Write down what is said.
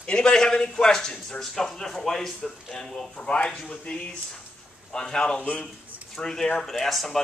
Anybody have any questions? There's a couple different ways, and we'll provide you with these on how to loop through there, but ask somebody.